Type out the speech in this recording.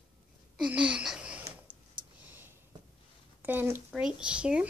And then right here,